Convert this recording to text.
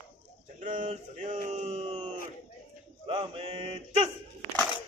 General salute. Salame.